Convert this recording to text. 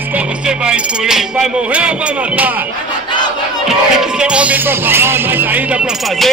Qual você vai escolher? Vai morrer ou vai matar? Vai matar ou vai morrer? Tem que ser homem pra falar, mas ainda pra fazer.